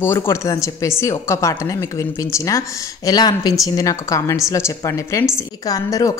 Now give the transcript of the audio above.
Bore కొడుతుందని చెప్పేసి ఒక్క పాటనే మీకు వినిపించిన. ఎలా అనిపించింది నాకు కామెంట్స్లో చెప్పండి ఫ్రెండ్స్. ఇక అందరూ.